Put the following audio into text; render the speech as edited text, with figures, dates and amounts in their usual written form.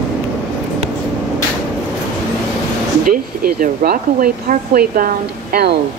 This is a Rockaway Parkway bound L.